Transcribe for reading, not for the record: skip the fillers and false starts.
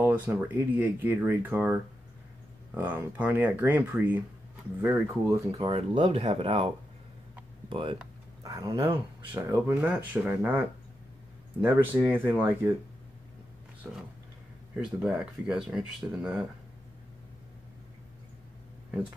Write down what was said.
Wallace, number 88 Gatorade car, Pontiac Grand Prix. Very cool looking car. I'd love to have it out, but I don't know. Should I open that? Should I not? Never seen anything like it. So here's the back if you guys are interested in that. And it's